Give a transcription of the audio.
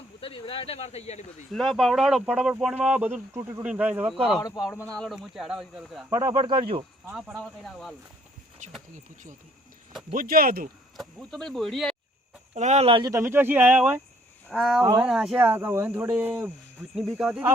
ભૂતે બીવરાય એટલે વાર થઈ ગયા બધી. લે પાવડા હાડો, ફટાફટ પાણીમાં બધું તૂટી તૂટીને થાય છે. હવે કરો. પાવડો પાવડો મને આલો, હું ચાડા વાગી કરું છું. ફટાફટ કરજો. હા, ફટાફટ કઈ નાખ વાલ. પૂછ્યું હતું. ભૂત જો હતું. ભૂત તો બધી બોડી. અરે લાલજી, તમે ચોથી આયા હોય? આ વહન હાશે આ તો વહન થોડી ભૂતની બીક આવતી.